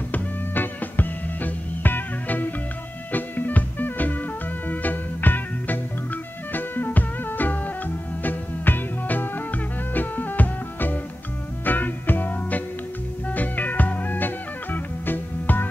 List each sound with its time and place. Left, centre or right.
0.1 s music: left